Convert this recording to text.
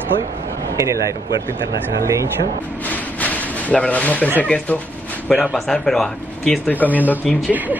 Estoy en el aeropuerto internacional de Incheon. La verdad no pensé que esto fuera a pasar, pero aquí estoy comiendo kimchi.